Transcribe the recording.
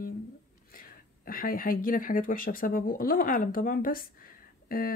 هيجيلك حاجات وحشة بسببه، الله اعلم طبعا. بس.